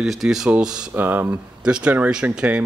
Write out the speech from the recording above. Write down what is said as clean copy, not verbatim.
Diesels, this generation came.